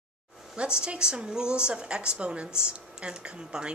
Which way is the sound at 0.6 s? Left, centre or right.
Centre.